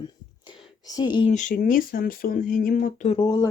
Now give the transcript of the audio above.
Всі інші, ні Samsung, ні Motorola.